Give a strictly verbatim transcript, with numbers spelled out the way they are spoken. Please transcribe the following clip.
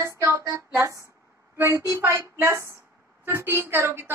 क्या होता है plus twenty five plus fifteen करोगे तो।